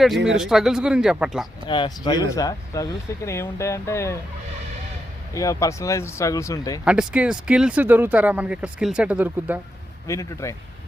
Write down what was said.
మీరు స్ట్రగుల్స్ గురించి చెప్పట్లా. స్ట్రగుల్స్ ఇక్కడ ఏముంటాయంటే ఇక పర్సనలైజ్డ్ స్ట్రగుల్స్ ఉంటాయి. అంటే స్కిల్స్ దొరుకుతారా మనకి ఇక్కడ? స్కిల్ సెట్ దొరుకుద్దా? We need to train.